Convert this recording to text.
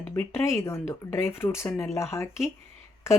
ಅದು ಬಿಟ್ಟರೆ ಇದೊಂದು ಡ್ರೈ ಫ್ರೂಟ್ಸನ್ನೆಲ್ಲ ಹಾಕಿ.